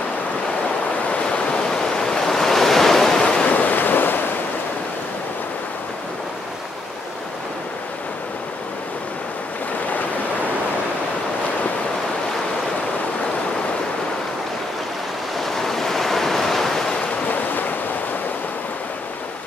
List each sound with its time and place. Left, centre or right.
1.2 s waves: left; by 3.2 s centre
3.2 s waves: left
3.4 s waves: left
15.4 s waves: centre